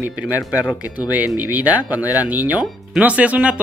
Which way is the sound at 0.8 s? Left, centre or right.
Right.